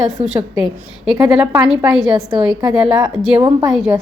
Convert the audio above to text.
असू शकते. एखाद्याला पाणी पाहिजे असतं, एखाद्याला जेवण पाहिजे.